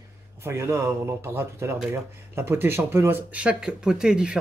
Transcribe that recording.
Enfin, il y en a, on en parlera tout à l'heure d'ailleurs. La potée champenoise, chaque potée est différente.